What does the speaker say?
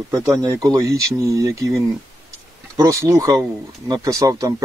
Питання екологічні, які він прослухав, написав там.